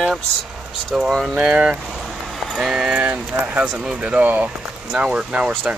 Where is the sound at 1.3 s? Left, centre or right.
Centre.